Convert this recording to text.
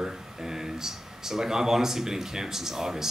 And so like I've honestly been in camp since August.